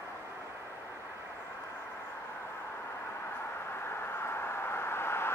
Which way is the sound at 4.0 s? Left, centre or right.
Left.